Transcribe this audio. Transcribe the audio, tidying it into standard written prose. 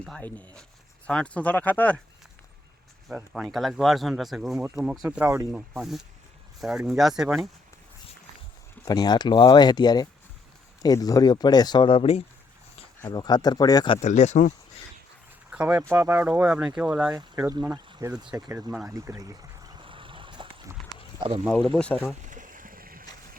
ભાઈને સાંઠશું થોડા ખાતર, બસ પાણી કલાક વારશું ને પછી મોટું મૂકશું ત્રાવડીમાં પાણી, ત્રાવડીમાં જશે પાણી. પાણી આટલો આવે અત્યારે, એ ધોરીઓ પડે સોળ આપણી. આપણો ખાતર પડ્યો, ખાતર લેશું. ખબર પાવડો હોય આપણે કેવો લાગે ખેડૂત માણસ, ખેડૂત છે, ખેડૂત માણસ દીકરા ગઈ. આપણે માવડો બહુ સારો હોય.